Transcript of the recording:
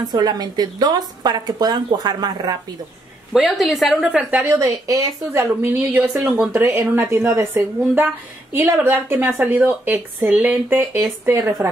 Solamente dos para que puedan cuajar más rápido. Voy a utilizar un refractario de estos de aluminio. Yo este lo encontré en una tienda de segunda y la verdad que me ha salido excelente este refractario.